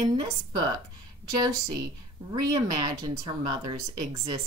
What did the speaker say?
In this book, Josie reimagines her mother's existence.